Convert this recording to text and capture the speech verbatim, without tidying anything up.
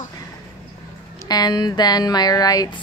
And then my right.